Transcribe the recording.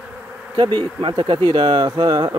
معناتها كثيرة.